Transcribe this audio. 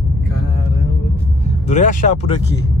Caramba. Durei achar por aqui.